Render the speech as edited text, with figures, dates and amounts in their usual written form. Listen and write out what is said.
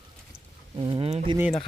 ที่นี่นะ